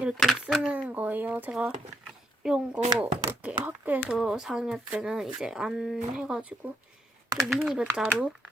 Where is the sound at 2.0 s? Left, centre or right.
Centre.